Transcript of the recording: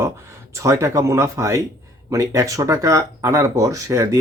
6 টাকা মুনাফায়, মানে 100 টাকা আনার পর সে দিয়ে।